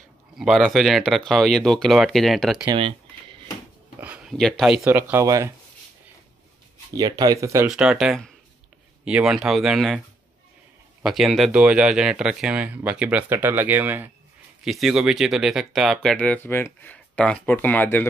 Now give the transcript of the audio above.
1200 generator रखा हुआ है। ये 2 किलोवाट के जनरेटर रखे हुए हैं। ये 2800 रखा हुआ है। ये 2800 सेल्फ स्टार्ट है। ये 1000 है। बाकी अंदर 2000 जनरेटर रखे हुए हैं। बाकी ब्रश कटर लगे हुए हैं। किसी को भी चाहिए तो ले सकता है। आपके एड्रेस पर ट्रांसपोर्ट के माध्यम से।